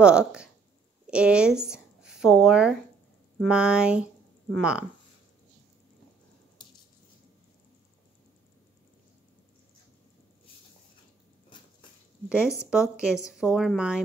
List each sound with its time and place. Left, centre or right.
0.0 s a woman's voice: centre
12.3 s speech: centre